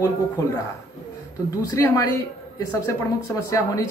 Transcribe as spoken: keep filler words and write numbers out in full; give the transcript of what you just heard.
पोल को खोल रहा है। तो दूसरी हमारी ये सबसे प्रमुख समस्या होनी।